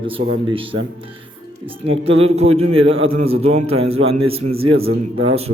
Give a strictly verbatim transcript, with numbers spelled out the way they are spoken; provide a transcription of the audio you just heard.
Olan bir işlem. Noktaları koyduğum yere adınızı, doğum tarihinizi ve anne isminizi yazın. Daha sonra